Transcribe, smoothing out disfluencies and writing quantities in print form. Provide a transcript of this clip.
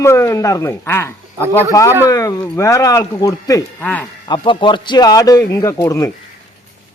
ഉണ്ടായിരുന്നു. അപ്പൊ ഫാം വേറെ ആൾക്ക് കൊടുത്ത്. അപ്പൊ കുറച്ച് ആട് ഇങ്ക കൊടുന്ന്.